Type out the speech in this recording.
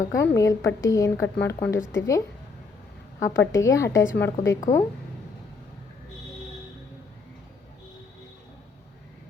ಇವಾಗ ಮೇಲ್ಪಟ್ಟಿ ಏನು ಕಟ್ ಮಾಡ್ಕೊಂಡಿರ್ತೀವಿ ಆ ಪಟ್ಟಿಗೆ ಅಟ್ಯಾಚ್ ಮಾಡ್ಕೋಬೇಕು.